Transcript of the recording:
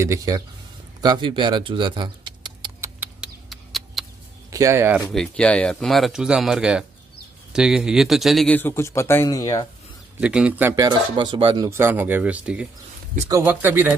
ये देखिए यार काफ़ी प्यारा चूज़ा था। क्या यार भाई, क्या यार तुम्हारा चूज़ा मर गया, ठीक है। ये तो चली गई, इसको कुछ पता ही नहीं यार, लेकिन इतना प्यारा सुबह सुबह नुकसान हो गया व्यूअर्स, ठीक है। इसका वक्त अभी।